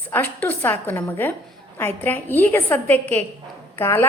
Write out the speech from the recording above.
ಅಷ್ಟು ಸಾಕು ನಮಗೆ, ಆಯ್ತಾ? ಈಗ ಸದ್ಯಕ್ಕೆ ಕಾಲ.